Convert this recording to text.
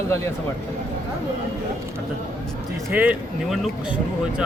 झाली असं वाटतं? आता तिथे निवडणूक सुरू व्हायच्या.